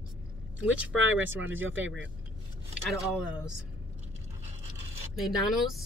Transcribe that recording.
Which fry restaurant is your favorite out of all those? McDonald's.